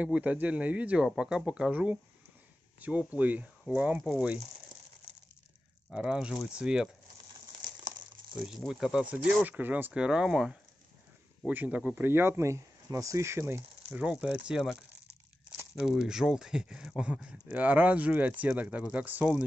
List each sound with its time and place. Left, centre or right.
0.0 s speech: centre
1.0 s speech: centre
5.9 s speech: centre
8.5 s speech: centre
9.0 s speech: right
9.9 s speech: centre
11.4 s speech: right
13.9 s speech: centre
16.0 s speech: centre